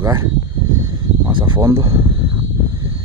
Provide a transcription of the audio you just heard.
Más a fondo.